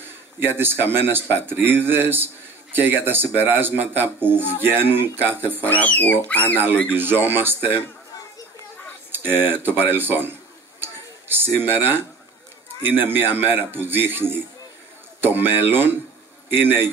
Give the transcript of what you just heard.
Για τις χαμένες πατρίδες και για τα συμπεράσματα που βγαίνουν κάθε φορά που αναλογιζόμαστε το παρελθόν. Σήμερα είναι μια μέρα που δείχνει το μέλλον, είναι.